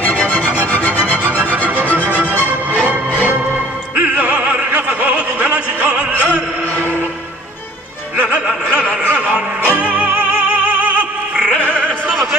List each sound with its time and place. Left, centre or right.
0.0 s music: left
1.2 s music: right
1.9 s music: left
2.1 s music: right
3.9 s opera: right
8.2 s music: right
11.3 s music: centre